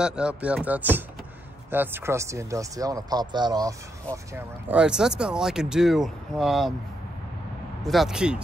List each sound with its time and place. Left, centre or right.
0.0 s speech: centre
7.8 s speech: centre